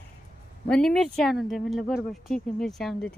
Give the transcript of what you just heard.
म्हणली मिरची आणून दे. म्हणलं बरं बरं ठीक आहे, मिरची आणून देते.